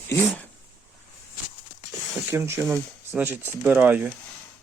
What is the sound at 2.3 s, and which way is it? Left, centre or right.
Speech, right.